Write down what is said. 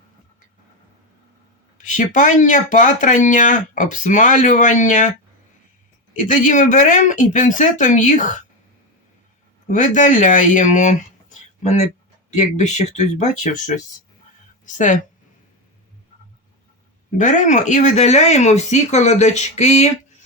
Щипання, патрання, обсмалювання. І тоді ми беремо і пінцетом їх видаляємо. Мене, якби ще хтось бачив щось. Все. Беремо і видаляємо всі колодочки.